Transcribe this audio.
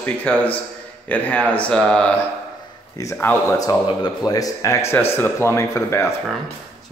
Because it has these outlets all over the place, access to the plumbing for the bathroom.